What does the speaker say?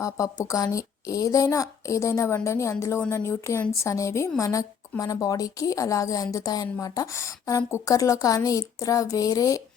పప్పు కానీ ఏదైనా వండని అందులో ఉన్న న్యూట్రియంట్స్ అనేవి మన బాడీకి అలాగే అందుతాయన్నమాట. మనం కుక్కర్లో కానీ ఇతర వేరే.